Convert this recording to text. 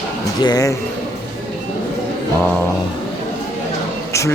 이제.